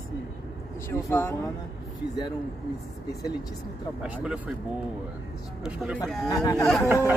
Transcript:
E Giovana fizeram um excelentíssimo trabalho. A escolha foi boa. A escolha foi boa.